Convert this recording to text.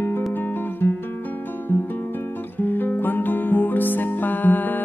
Quando um muro separa.